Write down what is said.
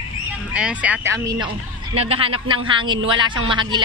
Ayan si Ate Amina, oh. Naghahanap ng hangin. Wala siyang mahagila.